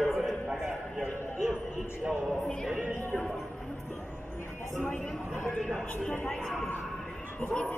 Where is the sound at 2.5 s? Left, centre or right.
Centre.